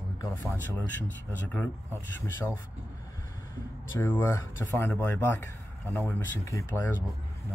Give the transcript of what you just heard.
We've got to find solutions as a group, not just myself, to find a way back. I know we're missing key players, but